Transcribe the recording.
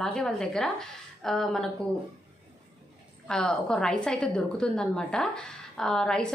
అలాగే వాళ్ళ దగ్గర మనకు ఒక రైస్ అయితే దొరుకుతుందన్నమాట. రైస్.